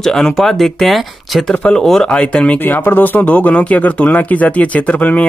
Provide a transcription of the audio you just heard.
अनुपात देखते हैं क्षेत्रफल और आयतन में। यहाँ पर दोस्तों दो घनों की अगर तुलना की जाती है क्षेत्रफल में।